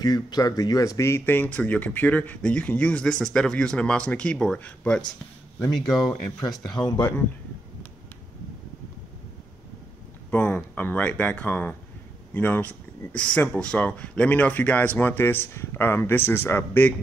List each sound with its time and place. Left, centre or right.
0.0 s speech: left; by 5.0 s centre
5.8 s speech: centre
6.7 s speech: left
7.0 s speech: left
10.3 s speech: centre